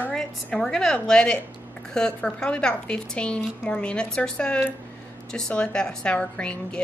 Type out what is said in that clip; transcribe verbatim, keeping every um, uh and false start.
It, and we're gonna let it cook for probably about fifteen more minutes or so, just to let that sour cream get.